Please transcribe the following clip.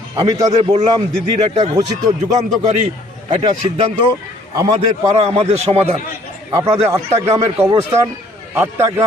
আমি তাদের বললাম, দিদির একটা ঘোষিত যুগান্তকারী একটা সিদ্ধান্ত, আমাদের পাড়া আমাদের সমাধান। আপনাদের 8টা গ্রামের কবরস্থান, 8টা গ্রাম।